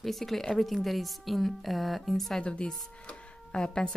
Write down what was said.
Basically everything that is inside of this pencil.